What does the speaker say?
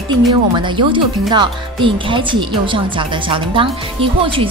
订阅我们的 YouTube 频道，并开启右上角的小铃铛，以获取。